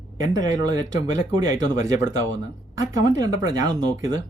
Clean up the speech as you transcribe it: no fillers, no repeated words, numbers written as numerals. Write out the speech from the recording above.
എന്റെ കയ്യിലുള്ള ഏറ്റവും വില കൂടിയ ഐറ്റം ഒന്ന് പരിചയപ്പെടുത്താവോന്ന്. ആ കമൻറ്റ് കണ്ടപ്പോഴാണ് ഞാനൊന്ന് നോക്കിയത്.